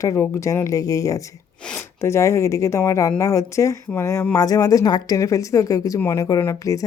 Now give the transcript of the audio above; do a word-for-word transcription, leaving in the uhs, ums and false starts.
রোগ যেন লেগেই আছে। তো যাই হোক, এদিকে তো আমার রান্না হচ্ছে, মানে মাঝে মাঝে নাক টেনে ফেলছি, তো কেউ কিছু মনে করো না প্লিজ।